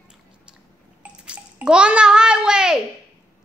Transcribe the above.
Go on the highway!